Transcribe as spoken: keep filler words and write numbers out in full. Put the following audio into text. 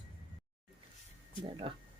ഇതാട്ടോ.